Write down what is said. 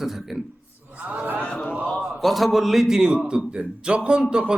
থাকেন, কথা বললেই তিনি উত্তর দেন, যখন তখন।